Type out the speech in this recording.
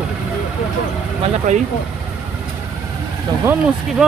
Mas dá pra ir? Então vamos que vamos.